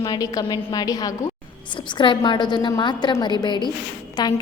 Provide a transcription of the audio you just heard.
ಮಾಡಿ, ಕಮೆಂಟ್ ಮಾಡಿ ಹಾಗೂ ಸಬ್ಸ್ಕ್ರೈಬ್ ಮಾಡೋದನ್ನು ಮಾತ್ರ ಮರಿಬೇಡಿ. Thank.